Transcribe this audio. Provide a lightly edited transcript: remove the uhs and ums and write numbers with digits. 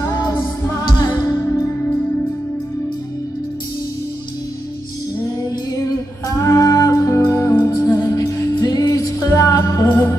Smile, saying I will take these flowers.